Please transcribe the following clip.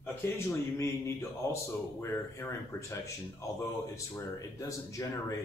Occasionally, you may need to also wear hearing protection, although it's rare. It doesn't generate